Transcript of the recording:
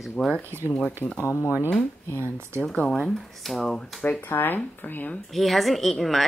His work, he's been working all morning and still going, so it's break time for him. He hasn't eaten much.